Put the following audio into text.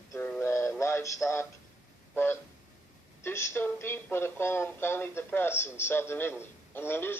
Their livestock, but there's still people that call them cani da pressa in southern Italy. I mean, there's